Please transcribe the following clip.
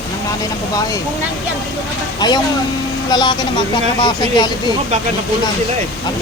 Ng nanay ng babae. Kung nandiyan, di lumabas. Ay, yung lalaki naman, tatrabaho sa Jollibee. Iniisip ko nga, baka nakulong sila eh.